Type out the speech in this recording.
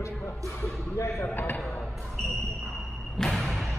You guys have.